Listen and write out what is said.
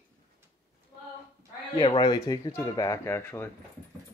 Hello? Riley. Yeah, Riley, take her to the back, actually.